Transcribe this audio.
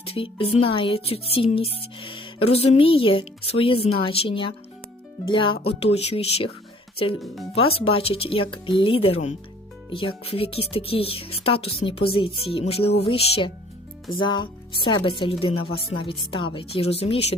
Знає цю цінність, розуміє своє значення для оточуючих. Це вас бачить як лідером, як в якійсь такій статусній позиції, можливо, вище за себе ця людина вас навіть ставить і розуміє, що